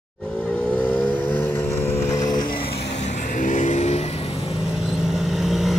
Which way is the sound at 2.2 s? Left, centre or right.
Left.